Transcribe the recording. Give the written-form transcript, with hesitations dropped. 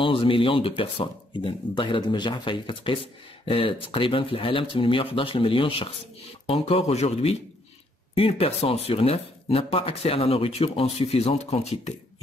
Millions de personnes. إذا الظاهرة المجاعة فهي كتقيس تقريبا في العالم 811 مليون شخص. Encore aujourd'hui, une personne sur neuf n'a pas accès à la nourriture en suffisante quantité.